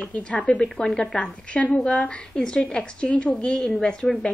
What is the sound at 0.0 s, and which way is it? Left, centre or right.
A woman's voice, left.